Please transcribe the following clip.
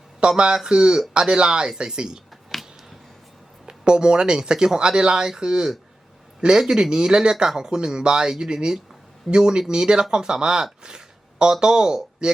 ต่อมาคืออเดไลใส่4 promo นั่นเอง skill ของอเดไลคือ rest unit นี้และ rear guard ของคุณหนึ่งใบ unit นี้ได้รับความสามารถ auto rear.